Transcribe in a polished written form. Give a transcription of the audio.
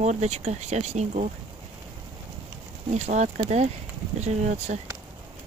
Мордочка вся в снегу. Не сладко, да, живется?